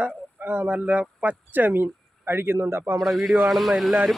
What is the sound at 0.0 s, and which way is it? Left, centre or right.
Speech, right.